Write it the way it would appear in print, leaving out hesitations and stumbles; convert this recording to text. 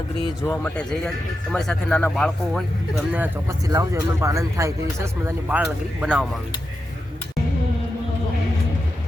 નગરી જોવા માટે જઈ રહ્યા છે. તમારી સાથે નાના બાળકો હોય તો એમને ચોક્કસથી લાવજો, એમને પણ આનંદ થાય તેવી સરસ મજાની બાળનગરી બનાવવામાં આવી.